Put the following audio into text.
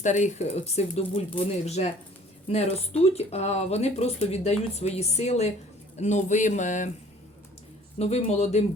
Старих псевдобульб вони вже не ростуть, а вони просто віддають свої сили новим молодим.